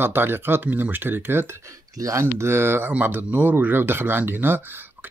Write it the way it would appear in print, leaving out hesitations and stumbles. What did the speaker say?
التعليقات من المشتركات اللي عند ام عبد النور وجاو دخلوا عندي هنا.